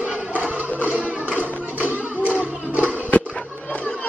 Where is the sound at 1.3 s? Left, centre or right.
Right.